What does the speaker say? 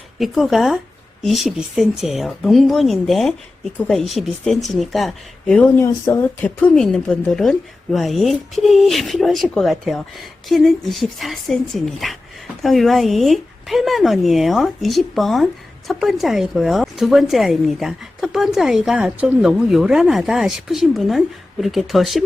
입구가 22cm예요. 롱분인데 입구가 22cm니까 에오니오스 대품이 있는 분들은 이 아이 필요하실 것 같아요. 키는 24cm입니다. 다음 이 아이 8만원이에요. 20번 첫 번째 아이고요. 두 번째 아이입니다. 첫 번째 아이가 좀 너무 요란하다 싶으신 분은 이렇게 더